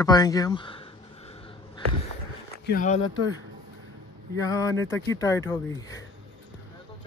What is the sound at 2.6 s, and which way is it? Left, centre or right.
Speech, left.